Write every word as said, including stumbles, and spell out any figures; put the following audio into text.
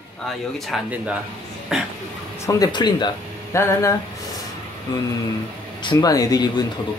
아, 여기 잘 안된다. 성대 풀린다. 나나나. 음, 중반 애드립은 더 높.